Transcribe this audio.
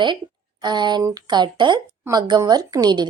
And cutter, మగ్గం work needle.